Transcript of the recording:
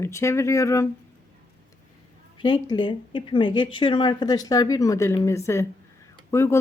Çeviriyorum. Renkli ipime geçiyorum arkadaşlar. Bir modelimizi uyguluyorum.